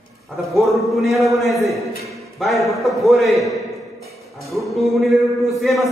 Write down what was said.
आता 4 रूट 2 ने याला गुणायचंय, बाहेर फक्त 4 आहे आणि रूट 2 गुणिले रूट 2 सेम.